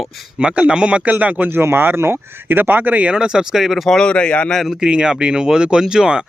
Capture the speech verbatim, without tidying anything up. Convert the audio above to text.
மக்கள் நம்ம மக்கள் தான் கொஞ்சம் மாறணும். இதை பார்க்குற என்னோட சப்ஸ்கிரைபர், ஃபாலோவர் யாருன்னா இருக்கிறீங்க அப்படின்னும் போது கொஞ்சம்.